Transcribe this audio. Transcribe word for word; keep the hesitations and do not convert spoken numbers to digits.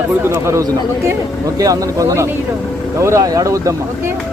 కొడుకుని ఒక రోజున. ఓకే, అందరికి వందనాలు. ఎవరా ఏడవద్దమ్మా.